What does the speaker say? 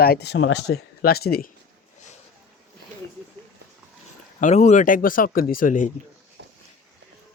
আইতে সময় লাস্টে লাস্টে দিই আমরা হুড়োটা একবার শখ করে দিই চলে।